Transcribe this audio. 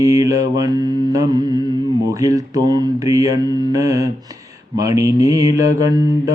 நீலவண்ணம் முகில் தோன்றி அன்ன மணிநீலகண்டம்.